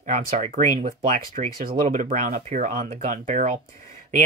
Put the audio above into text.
Or, I'm sorry, green with black streaks. There's a little bit of brown up here on the gun barrel. The